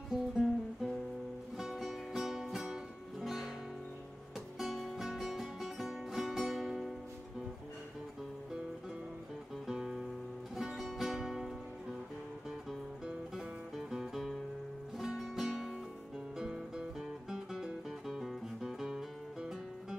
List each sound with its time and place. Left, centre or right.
0.1 s music: centre
4.6 s music: centre
9.7 s music: centre
13.7 s music: centre